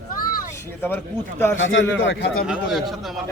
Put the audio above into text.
তারপর কুত্তার খাঁচার ভিতরে, খাঁচার ভিতরে।